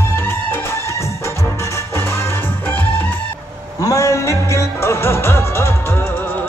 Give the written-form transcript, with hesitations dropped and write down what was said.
मैं निकल।